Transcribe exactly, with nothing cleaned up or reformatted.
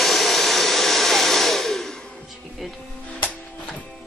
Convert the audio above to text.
Should be good.